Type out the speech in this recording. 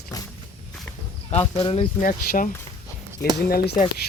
কাউসার লইছেন 100, লিজিনা লইছে 100।